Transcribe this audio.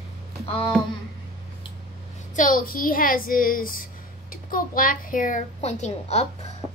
So he has his typical black hair pointing up.